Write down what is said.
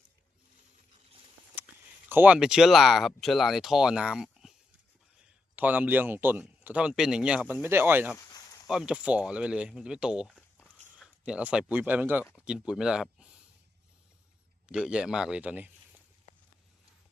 เขาว่ามันเป็นเชื้อราครับ เชื้อราในท่อน้ำ ท่อน้ำเลี้ยงของต้น แต่ถ้ามันเป็นอย่างเงี้ยครับ มันไม่ได้อ้อยนะครับ อ้อยมันจะฝ่ออะไรไปเลย มันจะไม่โต เนี่ยเราใส่ปุ๋ยไปมันก็กินปุ๋ยไม่ได้ครับ เยอะแยะมากเลยตอนนี้